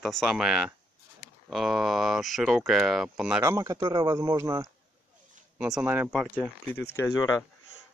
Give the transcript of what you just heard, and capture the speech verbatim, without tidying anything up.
Та самая э, широкая панорама, которая возможна в национальном парке Плитвицкие озера.